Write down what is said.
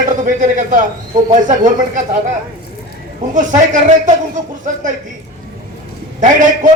तो भेजने का था, वो पैसा गवर्नमेंट का था ना। उनको सही करने तक उनको फुर्सत नहीं थी। 2.5-2.5 करोड़।